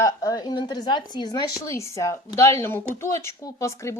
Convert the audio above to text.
Інвентаризації знайшлися в дальньому куточку, поскребли.